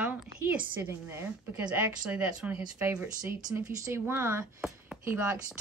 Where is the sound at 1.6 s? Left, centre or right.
Centre.